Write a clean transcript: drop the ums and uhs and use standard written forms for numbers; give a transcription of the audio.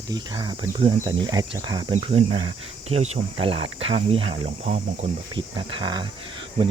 ดีค่ะเพื่อนๆ ตอนนี้แอดจะพาเพื่อนๆมาเที่ยวชมตลาดข้างวิหารหลวงพ่อมงคลบพิตรนะคะวัน